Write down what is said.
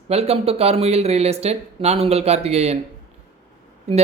Welcome to Karmugil real estate. நான் உங்கள் கார்த்திகேயன். இந்த